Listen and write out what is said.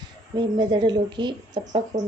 మీ మెదడులోకి తప్పకుండా.